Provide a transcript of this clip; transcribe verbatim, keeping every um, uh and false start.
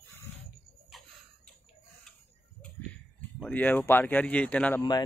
और ये है वो पार्क यार, ये इतना लंबा है।